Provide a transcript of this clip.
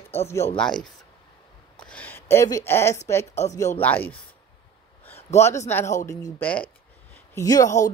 Of your life. Every aspect of your life. God is not holding you back. You're holding